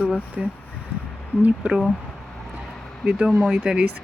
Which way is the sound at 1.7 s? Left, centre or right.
Centre.